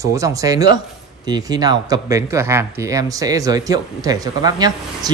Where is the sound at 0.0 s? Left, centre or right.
Centre.